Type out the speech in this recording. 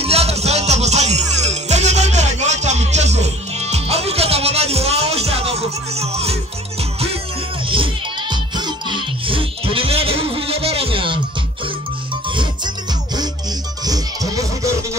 The other side tafadhali. Lenye bendera, wacha mchezo. Amuka tafadhali, waosha hapo. Tuendelee kuvuja baranya. Tumefika.